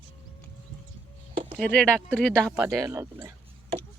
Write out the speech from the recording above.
हे रेडाक तर ही धापा द्यायला लागलाय.